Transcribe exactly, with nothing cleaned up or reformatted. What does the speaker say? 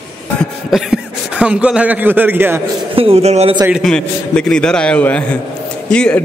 हमको लगा कि उधर गया, उधर वाले साइड में, लेकिन इधर आया हुआ है। ये।